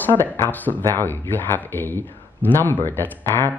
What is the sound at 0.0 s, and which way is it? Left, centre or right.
Speech, left.